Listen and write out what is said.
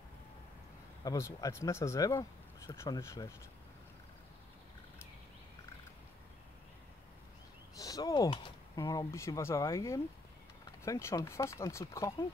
Aber so als Messer selber ist das schon nicht schlecht. So, noch ein bisschen Wasser reingeben. Fängt schon fast an zu kochen.